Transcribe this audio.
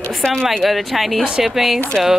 Some like other Chinese shipping, so.